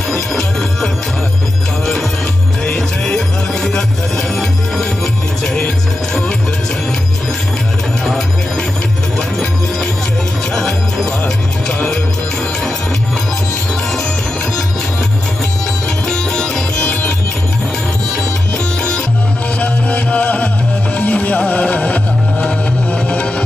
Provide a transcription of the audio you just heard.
जय जय भगीरथ नंदिनी मुनि जय चकोर चंदिनी नरनाग विबुध वंदिनी जय जह्नुवारिका। शरणागति आता।